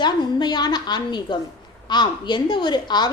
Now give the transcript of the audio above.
உண்மையான ஆன்மீகம். ஆம், எந்த ஒரு